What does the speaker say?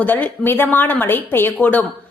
முதல் மிதமான மழை பெய்யக்கூடும்.